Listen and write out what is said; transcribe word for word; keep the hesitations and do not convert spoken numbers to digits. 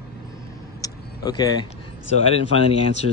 Okay, so I didn't find any answers.